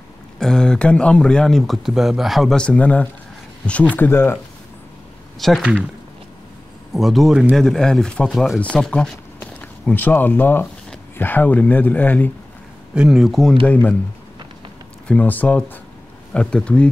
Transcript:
كان أمر يعني كنت بحاول بس ان أنا نشوف كده شكل ودور النادي الأهلي في الفترة السابقة، وان شاء الله يحاول النادي الأهلي انه يكون دايما في منصات التتويج.